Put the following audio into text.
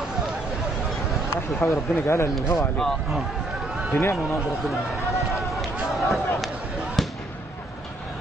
أحلى حاجة ربنا يجعلها من الهوا عليك. بنعمه من عند ربنا.